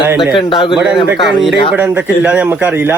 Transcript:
എന്തൊക്കെ ഉണ്ടാകില്ല. ഇവിടെ എന്തൊക്കെ ഉണ്ട്, ഇവിടെ എന്തൊക്കെ ഇല്ല നമുക്കറിയില്ല.